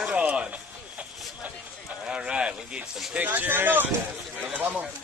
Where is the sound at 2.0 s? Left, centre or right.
Centre.